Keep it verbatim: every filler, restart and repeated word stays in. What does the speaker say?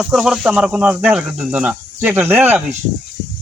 আজকের পর তো আমার কোনো আর দেখা করতে না, তুই একটা লেরা রাখিস।